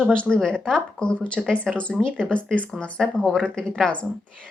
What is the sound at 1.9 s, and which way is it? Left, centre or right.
Speech, centre.